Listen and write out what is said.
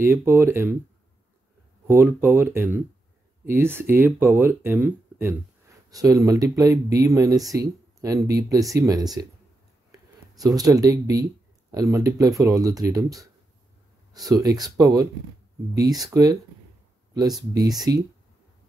A power m whole power n is a power m n. So I'll multiply b minus c and b plus c minus a. So first I'll take b, I'll multiply for all the three terms. So x power b square plus bc.